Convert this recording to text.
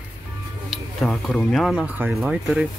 Так, рум'яна, хайлайтери.